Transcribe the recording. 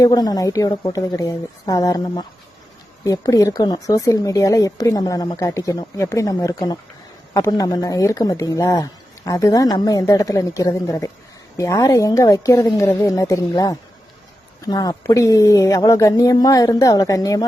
கூட நான் நைட்டியோட போட்டது கிடையாது. சாதாரணமாக எப்படி இருக்கணும், சோசியல் மீடியாவில் எப்படி நம்மளை நம்ம காட்டிக்கணும், எப்படி நம்ம இருக்கணும் அப்படின்னு நம்ம இருக்க பார்த்தீங்களா? அதுதான் நம்ம எந்த இடத்துல நிற்கிறதுங்கிறது, யாரை எங்கே வைக்கிறதுங்கிறது என்ன தெரியுங்களா? நான் அப்படி அவ்வளோ கண்ணியமாக இருந்து அவ்வளோ கண்ணியமாக.